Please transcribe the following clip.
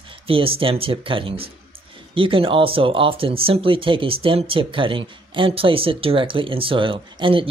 via stem tip cuttings. You can also often simply take a stem tip cutting and place it directly in soil, and it